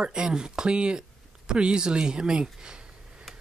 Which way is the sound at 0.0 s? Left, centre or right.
Centre.